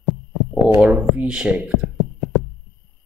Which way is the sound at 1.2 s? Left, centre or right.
Centre.